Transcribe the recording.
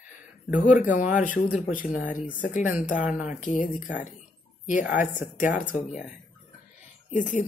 ढोर गंवार शूद्र पशु नारी, सकलन ताड़ना के अधिकारी। ये आज सत्यार्थ हो गया है। इसलिए।